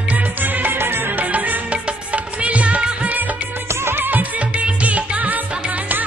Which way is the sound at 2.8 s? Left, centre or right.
Right.